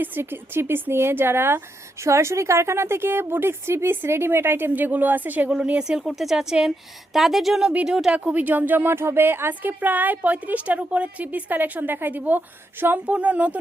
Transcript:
Three piece নিয়ে। যারা সরাসরি কারখানা থেকে boutique three piece readymade item যেগুলো আছে সেগুলো নিয়ে সেল করতে চাচ্ছেন, তাদের জন্য ভিডিওটা খুবই জমজমাট হবে। আজকে প্রায় 35টার উপরে three piece collection দেখাই দিব, সম্পূর্ণ নতুন।